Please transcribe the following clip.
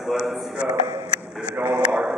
Legends Cup. Just going to Arkansas.